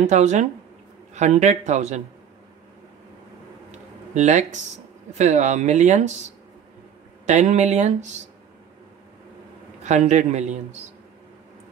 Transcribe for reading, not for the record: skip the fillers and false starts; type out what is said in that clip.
10,000, 100,000, lakhs, millions, 10 millions, 100 millions.